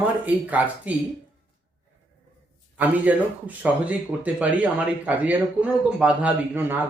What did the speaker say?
আমার এই কাজটি আমি যেন খুব সহজেই করতে পারি, আমার এই কাজে যেন কোনো রকম বাধা বিঘ্ন না।